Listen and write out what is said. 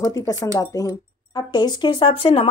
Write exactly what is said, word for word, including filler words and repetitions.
बहुत ही पसंद आते हैं। अब टेस्ट के हिसाब से नमक।